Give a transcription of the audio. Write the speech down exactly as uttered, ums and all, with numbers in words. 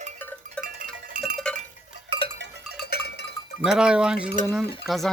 Mera hayvancılığının kazan